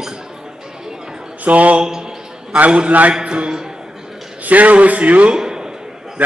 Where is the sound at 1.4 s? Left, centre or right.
Right.